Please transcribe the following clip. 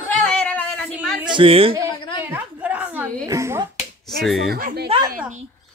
Rueda era la del animal. Sí. Era gran animal. Sí. Eso no es nada.